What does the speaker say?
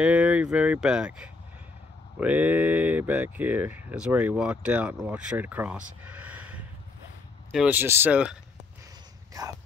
Very, very back. Way back here is where he walked out and walked straight across. It was just so, God,